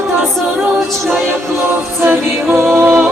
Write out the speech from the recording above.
Та сорочка, як хлопцеві.